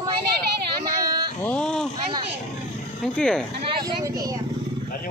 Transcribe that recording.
Oh. Hengki ya? Anak Ayu itu.